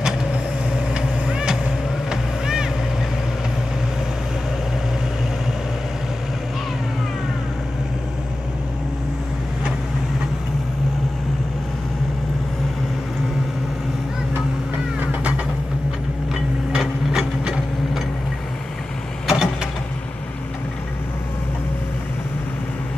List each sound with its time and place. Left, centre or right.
0.9 s vehicle: centre
2.0 s boat: centre
16.7 s a sound: centre
19.2 s vehicle: centre